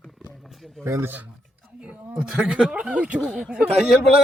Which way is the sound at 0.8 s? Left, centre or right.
Right.